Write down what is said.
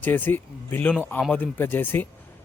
చేసి బిల్లును ఆమోదింపజేసి.